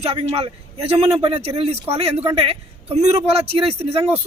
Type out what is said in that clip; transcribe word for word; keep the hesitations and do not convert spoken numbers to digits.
Shopping mall యాజమాన్యం పైన చర్యలు తీసుకోవాలి. ఎందుకంటే తొమ్మిది రూపాయల చీర ఇస్తే నిజంగా వస్తుంది.